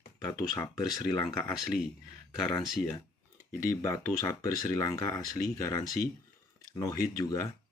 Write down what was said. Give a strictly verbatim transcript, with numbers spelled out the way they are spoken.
Batu safir Sri Lanka asli, garansi ya. Ini batu safir Sri Lanka asli, garansi, no hit juga.